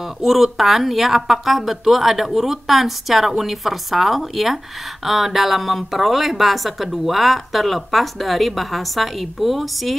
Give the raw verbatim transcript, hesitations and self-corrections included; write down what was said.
Urutan ya, apakah betul ada urutan secara universal ya uh, dalam memperoleh bahasa kedua terlepas dari bahasa ibu si.